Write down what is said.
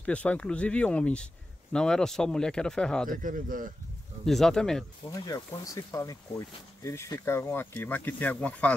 Pessoal, inclusive homens, não era só mulher que era ferrada. Exatamente. Ô Rangel, quando se fala em coito, eles ficavam aqui, mas que tinha alguma fazenda?